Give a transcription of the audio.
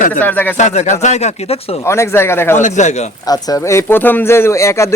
চার জায়গায়। চার জায়গা। জায়গা কি দেখছো? অনেক জায়গা দেখা যাচ্ছে। অনেক জায়গা। আচ্ছা, এই প্রথম যে 1 আর